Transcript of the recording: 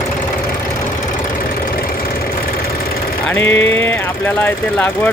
आणि आपल्याला इथे लागवड.